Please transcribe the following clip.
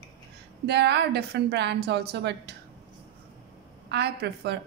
There are different brands also, but I prefer